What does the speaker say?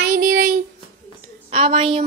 ही नहीं रही। अब आई।